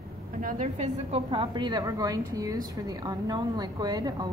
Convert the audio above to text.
Another physical property that we're going to use for the unknown liquid,